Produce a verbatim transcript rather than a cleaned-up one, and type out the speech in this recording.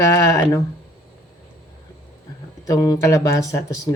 Ano, itong kalabasa, tapos.